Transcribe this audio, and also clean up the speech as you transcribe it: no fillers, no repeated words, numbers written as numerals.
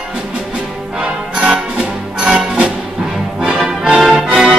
(no speech)